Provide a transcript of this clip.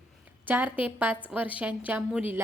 4 ते 5 वर्षांच्या मुलीला.